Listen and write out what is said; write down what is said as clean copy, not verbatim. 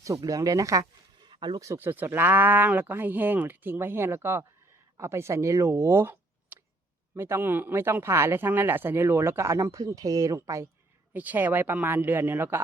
สุกเหลืองเลยนะคะ เอาลูกสุกสดๆล้าง แล้วก็ให้แห้งทิ้งไว้แห้งแล้วก็ เอาไปใส่ในโหล ไม่ต้องผ่าอะไรทั้งนั้นแหละใส่ในโหลแล้วก็เอาน้ำผึ้งเทลงไป ให้แช่ไว้ประมาณเดือนหนึ่งแล้วก็